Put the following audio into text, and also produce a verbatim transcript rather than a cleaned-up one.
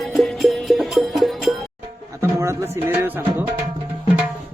आता मुळातला सिनेरिओ सांगतो.